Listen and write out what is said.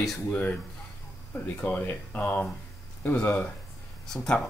Where, what do they call that? It was some type of